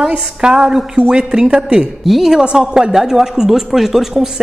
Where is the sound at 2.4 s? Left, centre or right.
Centre.